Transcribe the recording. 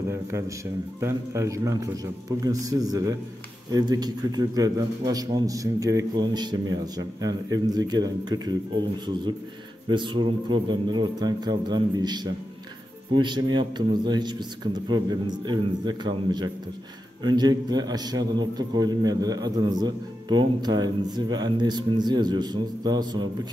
Değerli kardeşlerim, ben Ercüment Hoca. Bugün sizlere evdeki kötülüklerden ulaşmanız için gerekli olan işlemi yazacağım. Yani evinize gelen kötülük, olumsuzluk ve sorun problemleri ortadan kaldıran bir işlem. Bu işlemi yaptığımızda hiçbir sıkıntı probleminiz evinizde kalmayacaktır. Öncelikle aşağıda nokta koyduğum yerlere adınızı, doğum tarihinizi ve anne isminizi yazıyorsunuz. Daha sonra bu